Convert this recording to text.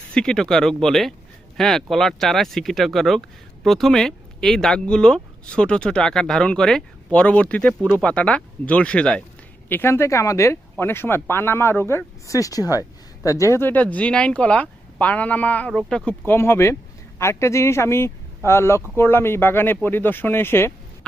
Sigatoka রোগ বলে। হ্যাঁ, কলার চারায় সিগাটোকা রোগ। প্রথমে এই দাগগুলো ছোট ছোট আকার ধারণ করে, পরবর্তীতে পুরো পাতাটা ঝলসে যায়। এখান থেকে আমাদের অনেক সময় পানামা রোগের সৃষ্টি হয়। তা যেহেতু এটা G9 কলা, পানামা রোগটা খুব কম হবে। আরেকটা জিনিস আমি লক্ষ্য করলাম এই বাগানে পরিদর্শনে এসে।